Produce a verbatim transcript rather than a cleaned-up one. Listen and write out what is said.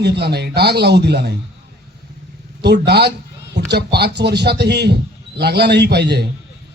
घेतला नाही, डाग लावू दिला नाही. तो डाग पुढच्या पाच वर्षातही लागला नाही पाहिजे.